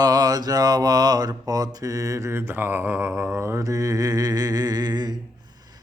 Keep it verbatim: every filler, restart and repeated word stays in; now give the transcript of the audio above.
যাওয়ার পথের ধারে।